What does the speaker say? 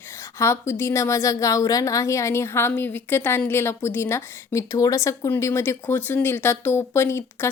हा पुदिना माझा गावरान आहे आणि हा मी विकत आणलेला पुदिना मी थोडासा कुंडीमध्ये खोचून दिलता, तो पण इतका.